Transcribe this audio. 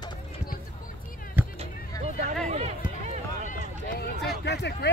That's it, great.